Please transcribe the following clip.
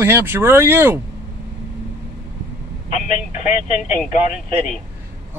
Hampshire. Where are you? I'm in Cranston in Garden City.